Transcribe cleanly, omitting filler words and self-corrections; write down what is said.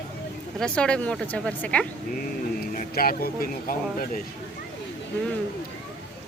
રસોડું મોટું જબર છે કા? ચા કોફીનું કાઉન્ટર છે.